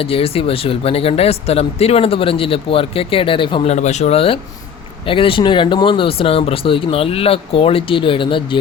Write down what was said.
Jersey പശു വിൽപ്പനയ്ക്കുണ്ട്. സ്ഥലം തിരുവനന്തപുരം ജില്ല പൂവാർ KK diary ഫാമിലാണ് പശു ഉള്ളത്. ഏകദേശം ഒരു 2-3 ദിവസത്തിനകം പ്രസവിക്കും. നല്ല ക്വാളിറ്റിയിൽ വരുന്ന.